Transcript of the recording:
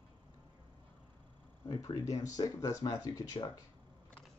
That'd be pretty damn sick if that's Matthew Tkachuk.